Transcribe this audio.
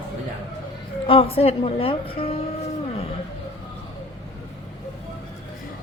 ออกเสร็จหมดแล้วค่ะ